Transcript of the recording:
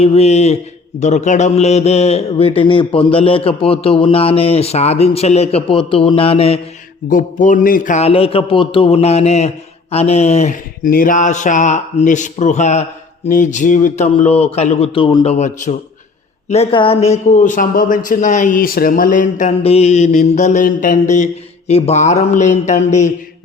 ఇవి దొరకడం లేదే, వీటిని పొందలేకపోతూ ఉన్నానే, సాధించలేకపోతూ ఉన్నానే, గొప్పోణ్ణి కాలేకపోతూ ఉన్నానే అనే నిరాశ, నిస్పృహ నీ జీవితంలో కలుగుతూ ఉండవచ్చు. లేక నీకు సంభవించిన ఈ శ్రమలేంటండి, ఈ నిందలేంటండి, ఈ భారంలేంటండి,